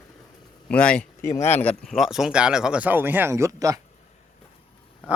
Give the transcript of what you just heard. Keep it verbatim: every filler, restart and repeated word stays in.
เมื่อยทีมงานก็เลาะสงกรานต์แล้วเขาก็เศร้าไม่แห้งหยุดตัว